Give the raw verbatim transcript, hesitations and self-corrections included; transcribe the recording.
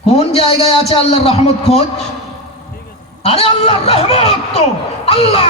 কোন জায়গায় আছে আল্লাহর রহমত খোঁজ? আরে আল্লাহর রহমত তো আল্লাহ।